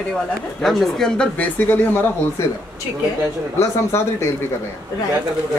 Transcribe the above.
वाला है। मैम इसके अंदर बेसिकली हमारा होलसेल है, ठीक है, प्लस हम साथ रिटेल भी कर रहे हैं।